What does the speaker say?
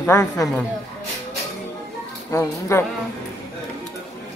맛있어, 맛. 근데.